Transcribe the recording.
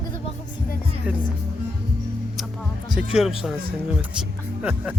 Bakın sizden. Çekiyorum sonra seni Mehmet.